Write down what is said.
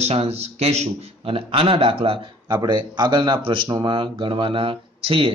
દશાંશ કહીશું અને આના દાખલા આપણે આગળના પ્રશ્નોમાં ગણવાના છીએ.